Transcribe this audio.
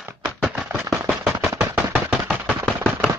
(no speech)